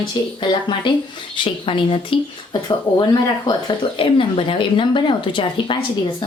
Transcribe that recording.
છે 1 કલાક માટે શેકવાની નથી, અથવા ઓવનમાં રાખો અથવા તો એમનેમ બનાવો. એમનેમ બનાવો તો 4થી 5 દિવસનો.